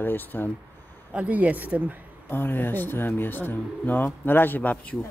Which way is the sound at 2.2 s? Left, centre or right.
Left.